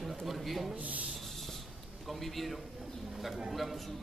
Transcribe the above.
Porque convivieron la cultura musulmana.